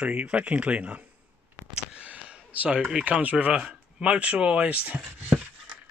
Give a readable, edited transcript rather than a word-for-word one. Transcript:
Vacuum cleaner. So it comes with a motorized